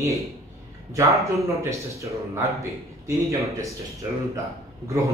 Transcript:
নিয়ে যার জন্য টেস্টোস্টেরন লাগবে তিনি যেন টেস্টোস্টেরনটা গ্রহণ।